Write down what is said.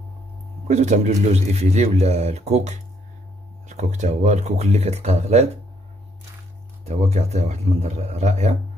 بغيتو تعملوا اللوز effilé ولا الكوك، الكوك تا هو الكوك اللي كتلقاه غليظ تا هو كيعطيها واحد المنظر رائع.